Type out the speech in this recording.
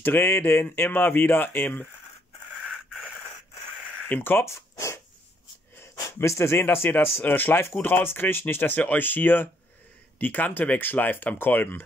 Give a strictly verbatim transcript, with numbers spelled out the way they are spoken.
Drehe den immer wieder im, im Kopf. Müsst ihr sehen, dass ihr das äh, Schleifgut rauskriegt. Nicht, dass ihr euch hier die Kante wegschleift am Kolben.